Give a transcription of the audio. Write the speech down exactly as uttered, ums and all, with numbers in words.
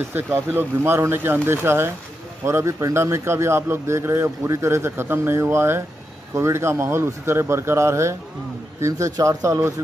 इससे काफ़ी लोग बीमार होने के अंदेशा है और अभी पेंडेमिक का भी आप लोग देख रहे हो, पूरी तरह से ख़त्म नहीं हुआ है। कोविड का माहौल उसी तरह बरकरार है। तीन से चार साल हो।